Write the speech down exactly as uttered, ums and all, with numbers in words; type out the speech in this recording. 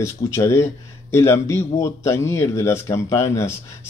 Escucharé el ambiguo tañir de las campanas.